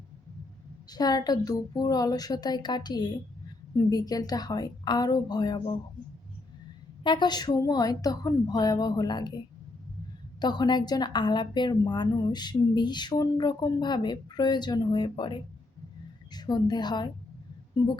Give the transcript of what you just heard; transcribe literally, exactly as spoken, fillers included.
সারাটা দুপুর অলসতায় কাটিয়ে বিকেলটা হয় আরও ভয়াবহ। একা সময় তখন ভয়াবহ লাগে। তখন একজন আলাপের মানুষ ভীষণ রকমভাবে প্রয়োজন হয়ে পড়ে। সন্ধে হয়। বুক।